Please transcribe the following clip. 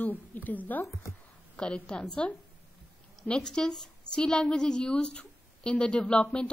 It is the correct answer. Next is C language is used in the development